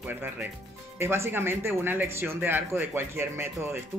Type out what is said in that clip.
Cuerda red. Es básicamente una lección de arco de cualquier método de estudio.